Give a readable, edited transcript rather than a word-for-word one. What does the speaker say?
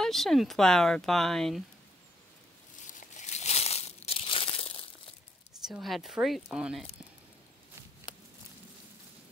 Passionflower vine. Still had fruit on it.